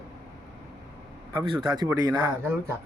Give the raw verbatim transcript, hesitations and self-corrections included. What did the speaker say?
พระวิสุทธาธิบดีนะฮะ ใช่ฉันรู้จัก